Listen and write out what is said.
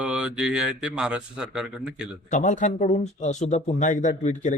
जे हे आहे ते महाराष्ट्र सरकारकडनं केलं जाईल. कमाल खानकडून सुद्धा पुन्हा एकदा ट्विट केलं.